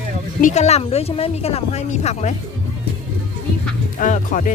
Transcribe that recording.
มีกระหล่ำด้วยใช่ไหมมีกระหล่ำให้มีผักไหม นี่ค่ะ เออขอด้วย